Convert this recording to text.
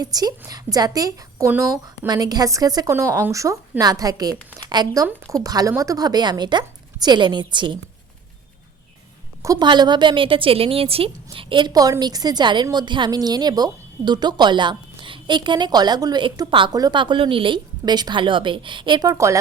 নিচ্ছি যাতে কোনো ঘ্যাসঘ্যাসে কোনো অংশ না থাকে। একদম খুব ভালো মতোভাবে আমি এটা চেলে নিচ্ছি। খুব ভালোভাবে আমি এটা চেলে নিয়েছি। এরপর মিক্সির জারের মধ্যে আমি নিয়ে নেব দুটো কলা। এখানে কলাগুলো একটু পাকলো পাকলো নিলেই বেশ ভালো হবে। এরপর কলা।